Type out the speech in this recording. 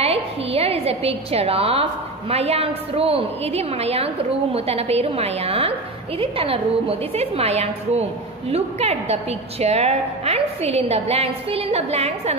Here is a picture of Mayank's room. ఇది Mayank room. తన పేరు మయాంక్. ఇది తన room. This is Mayank's room. Look at the picture and fill in the blanks. Fill in the blanks అని.